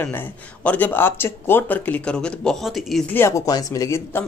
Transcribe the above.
करना है। और जब आप चेक कोड पर क्लिक करोगे तो बहुत ही ईजिली आपको कॉइन्स मिलेगी, एकदम।